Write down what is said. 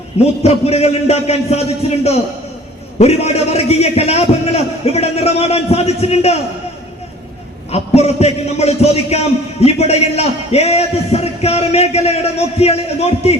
മൂത്രപ്പുരകൾ ഉണ്ടാക്കാൻ സാധിച്ചിട്ടുണ്ട്. ഒരുപാട് വർഗീയ കലാപങ്ങൾ ഇവിടെ നിറമാടാൻ സാധിച്ചിട്ടുണ്ട്. അപ്പുറത്തേക്ക് നമ്മൾ ചോദിക്കാം, ഇവിടെയുള്ള ഏത് സർക്കാർ മേഖലയുടെ നോക്കി.